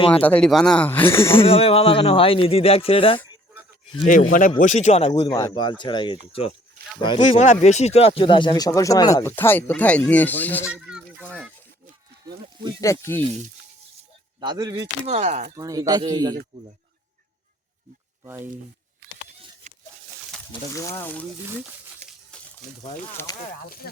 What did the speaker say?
মা তাড়াতাড়ি বানা। হবে হবে বাবা, কেন হয়নি? তুই দেখ ছেলেটা, এই ওখানে বসি চ না গুদমান। বাল ছাড়া গেছি, চ। তুই মারা বেশি তোরা চোদাস, আমি সকল সময় ভাবি। কোথায় কোথায় নিয়ে এসছিস? এটা কি? দাদুর বিচি মারা। মানে এটা কি ভাই? উড়িয়ে দিবি।